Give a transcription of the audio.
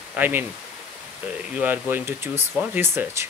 I mean, you are going to choose for research.